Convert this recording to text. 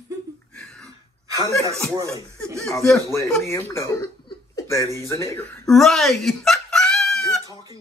How does that correlate? I'm just letting him know that he's a nigger. Right. You're talking.